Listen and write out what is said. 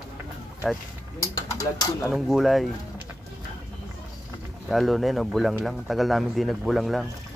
Kahit anong gulay. Lalo na yun, oh, bulang lang. Tagal namin din nagbulang lang.